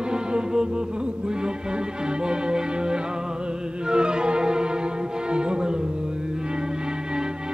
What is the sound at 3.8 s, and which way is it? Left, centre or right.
Music, right.